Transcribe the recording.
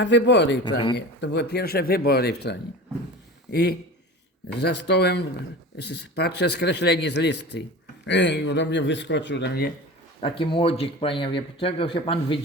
Wybory w Tranie. To były pierwsze wybory w Tranie. I za stołem patrzę, skreśleni z listy. I do mnie wyskoczył do mnie taki młodzik, panie, mówię, czego się pan.